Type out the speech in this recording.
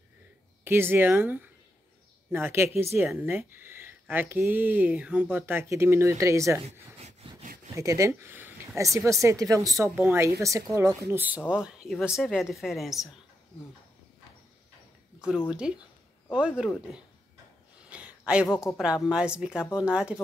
15 anos. Não, aqui é 15 anos, né? Aqui, vamos botar aqui, diminui 3 anos. Tá entendendo? Aí, se você tiver um só bom aí, você coloca no só e você vê a diferença. Grude. Oi, grude. Aí eu vou comprar mais bicarbonato e vou